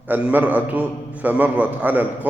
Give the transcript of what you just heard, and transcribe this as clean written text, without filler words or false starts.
El mer'atu femerrat alel.